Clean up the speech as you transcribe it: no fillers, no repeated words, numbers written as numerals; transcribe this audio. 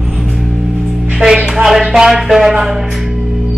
Station College Park, door on the left.